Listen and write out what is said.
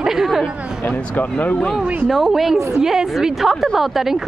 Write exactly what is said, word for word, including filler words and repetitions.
And it's got no wings. No wings. Yes, we talked about that in.